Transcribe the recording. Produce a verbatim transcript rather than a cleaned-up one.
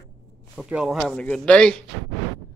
Hope y'all are having a good day.